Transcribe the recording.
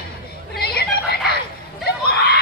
இவனை என்ன பண்ண?